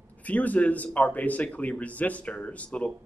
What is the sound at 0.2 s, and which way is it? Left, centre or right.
Speech, left.